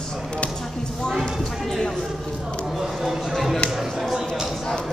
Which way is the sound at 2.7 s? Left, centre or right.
Centre.